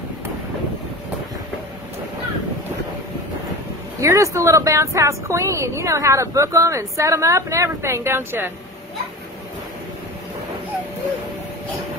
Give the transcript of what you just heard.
You're just a little bounce house queen. You know how to book them and set them up and everything, don't you?